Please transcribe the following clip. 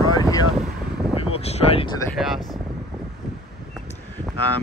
Road here, we walk straight into the house.